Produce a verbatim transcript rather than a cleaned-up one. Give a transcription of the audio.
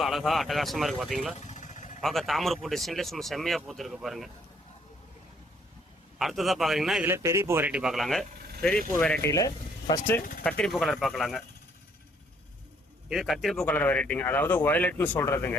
அழகாக அட்டகாசமாக இருக்குது பார்த்தீங்களா? பார்க்க தாமரைப்பூ டிசைன்லேயே சும்மா செம்மையாக பூத்துருக்கு பாருங்க. அடுத்ததாக பார்க்குறீங்கன்னா இதில் பெரிய பூ வெரைட்டி பார்க்கலாங்க. பெரிய பூ வெரைட்டியில் ஃபஸ்ட்டு கத்திரிப்பூ கலர் பார்க்கலாங்க. இது கத்திரிப்பூ கலர் வெரைட்டிங்க, அதாவது ஒயலட்னு சொல்கிறதுங்க.